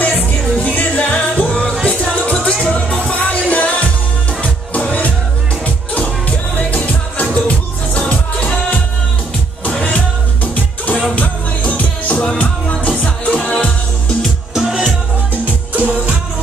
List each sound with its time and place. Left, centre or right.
0.0 s music: left
10.4 s music: left
14.5 s music: centre
15.4 s music: right